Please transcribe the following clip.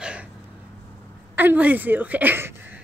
I'm lazy, okay?